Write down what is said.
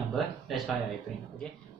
Number, that's why I print. Okay.